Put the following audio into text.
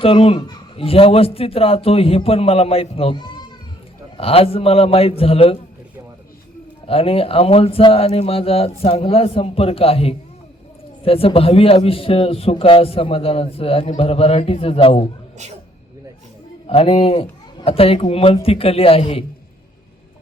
तरुण ह्या वस्तीत राहतो हे पण मला माहीत नव्हतं. आज मला माहीत झालं. आणि अमोलचा आणि माझा चांगला संपर्क आहे. त्याचं भावी आयुष्य सुखा समाधानाचं आणि भरभराटीचं जावो. आणि आता एक उमलती कली आहे.